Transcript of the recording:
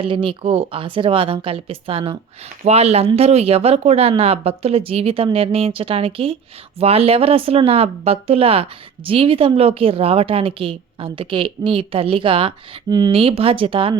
తల్లి నీకు ఆశీర్వాదం కల్పిస్తాను. వాళ్ళందరూ ఎవరు కూడా నా భక్తుల జీవితం నిర్ణయించటానికి, వాళ్ళెవరు అసలు నా భక్తుల జీవితంలోకి రావటానికి. అందుకే నీ తల్లిగా నీ బాధ్యత.